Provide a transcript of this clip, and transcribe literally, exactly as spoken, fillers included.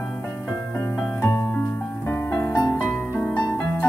(no speech)